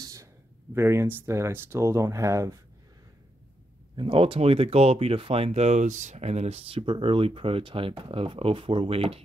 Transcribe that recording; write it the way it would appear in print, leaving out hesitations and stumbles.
Variants that I still don't have. And ultimately the goal will be to find those and then a super early prototype of 04 Wade.